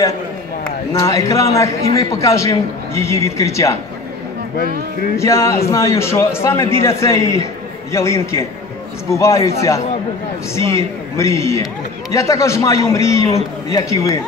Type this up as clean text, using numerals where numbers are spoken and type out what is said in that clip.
На екранах, і ми покажемо її відкриття. Я знаю, що саме біля цієї ялинки збуваються всі мрії. Я також маю мрію, як і ви.